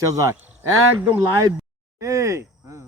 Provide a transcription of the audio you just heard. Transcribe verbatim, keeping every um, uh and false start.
যায় একদম লাইভ। এই।